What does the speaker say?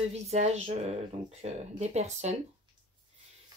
Visage donc des personnes.